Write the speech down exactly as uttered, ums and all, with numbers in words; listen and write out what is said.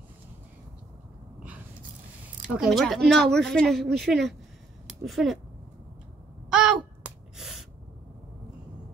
Okay, we're try, no, we're finna, we finna, we finna. Oh!